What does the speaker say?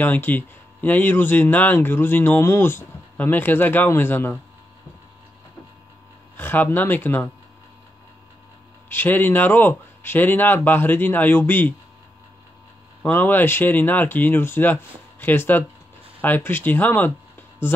Ки ина и рӯзи нанг, рӯзи номус ва мехеза, гав мезана, хаб намекунад. Шери наро, шери нар Баҳриддин Аюбӣ, манавоя шери нар, ки ин рӯсида хеста, ай пишти ҳама.